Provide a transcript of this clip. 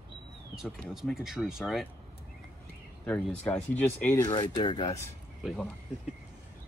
It's okay. Let's make a truce, all right? There he is, guys. He just ate it right there, guys. Wait, hold on.